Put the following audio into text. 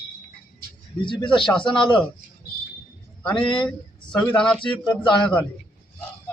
बीजेपीचं शासन आलं आणि संविधानाची प्रत जाण्यात आली.